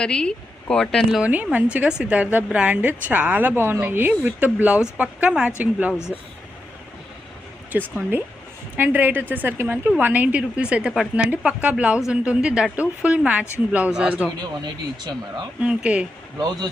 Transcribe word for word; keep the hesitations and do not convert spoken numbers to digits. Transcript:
మరి కాటన్లోని మంచిగా సిద్ధార్థ బ్రాండ్ చాలా బాగున్నాయి. With blouse, Pakka matching blouse చూసుకోండి. అండ్ రేట్ వచ్చేసరికి మనకి one ninety rupees అయితే పడుతుందండి. పక్కా బ్లౌజ్ ఉంటుంది, that full matching blouse. అదిగో. Video one eighty ఇచ్చాం madam. Okay. Blouse.